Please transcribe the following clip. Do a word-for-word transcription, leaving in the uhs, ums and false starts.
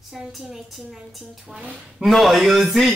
seventeen, eighteen, nineteen, twenty. No, you see.